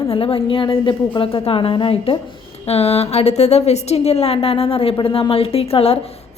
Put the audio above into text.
നല്ല ഭംഗിയാണ് ഇതിന്റെ പൂക്കളൊക്കെ കാണാനായിട്ട്. അടുത്തത് west Indian lantana എന്നറിയപ്പെടുന്ന മൾട്ടി കളർ